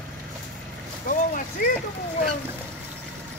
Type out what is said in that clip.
Como guachito, pues, weón.